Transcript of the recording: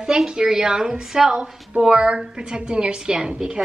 Thank your young self for protecting your skin, because